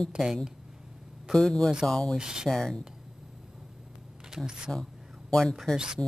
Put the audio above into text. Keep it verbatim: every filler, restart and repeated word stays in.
Hunting, food was always shared. So one person